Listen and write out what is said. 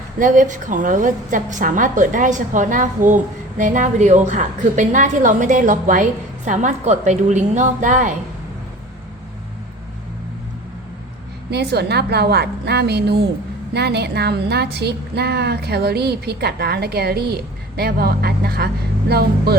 และเว็บของเราก็จะสามารถเปิดได้เฉพาะหน้า Home และหน้าวิดีโอค่ะ คือเป็นหน้าที่เราไม่ได้ล็อกไว้ สามารถกดไปดูลิงก์นอกได้ ในส่วนหน้าประวัติ หน้าเมนู หน้าแนะนำ หน้า trick หน้าแคลอรี่ พิกัดร้านและแกลเลอรี่ และ About Us นะคะ เราเปิด